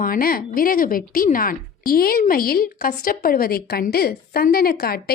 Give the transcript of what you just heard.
விறகு வெட்டி நான். ஏழ்மையில் கஷ்டப்படுவதைக் கண்டு சந்தனக்காட்டை.